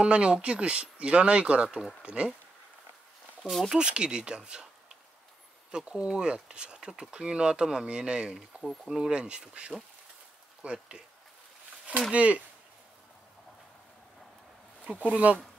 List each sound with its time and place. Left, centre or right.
0.0 s speech: right
3.4 s speech: centre
3.7 s speech: right
5.7 s speech: right
8.4 s speech: centre
9.1 s speech: right
12.1 s speech: right
15.0 s speech: right